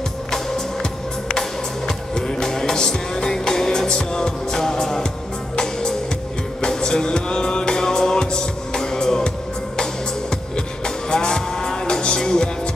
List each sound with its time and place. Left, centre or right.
0.3 s music: centre
1.9 s music: centre
10.3 s music: centre